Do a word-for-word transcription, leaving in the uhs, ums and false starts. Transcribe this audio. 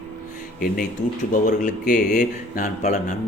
என்னை தூற்றுபவர்களுக்கே நான் பல நன்மை.